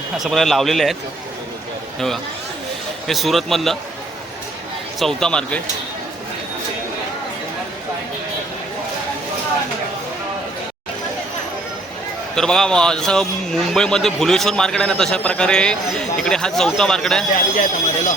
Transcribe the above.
अशा प्रकारे लावलेले आहेत. हे बघा, हे सुरतमधलं चौथा मार्केट. तर बघा, जसं मुंबईमध्ये भुलेश्वर मार्केट आहे ना, तशा प्रकारे इकडे हा चौथा मार्केट आहे.